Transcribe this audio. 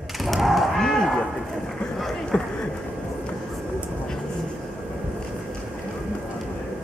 任意でやってる。